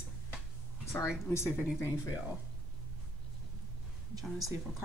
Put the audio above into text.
Sorry, let me see if anything fell. I'm trying to see if a card.